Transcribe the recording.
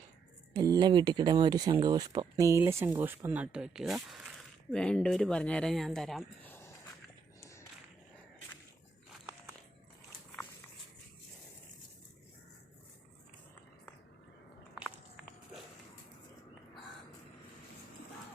എല്ലാ വീട്ടിൽ ഒരു ശംഖുപുഷ്പം, നീല ശംഖുപുഷ്പം നട്ട് വയ്ക്കുക. വേണ്ടവർ പറഞ്ഞുതരാം, ഞാൻ തരാം.